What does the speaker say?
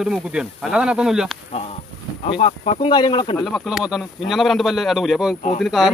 ഒരു മൂക്കുത്തിയാണ്, അല്ലാതെ അതിനകത്തൊന്നുമില്ല. പക്കും കാര്യങ്ങളൊക്കെ ഉണ്ട്. നല്ല മക്കളെ പോത്താണ്. മിഞ്ഞാന്ന രണ്ട് പല്ല് ഇടകൂടി. അപ്പൊ പോത്തിന്.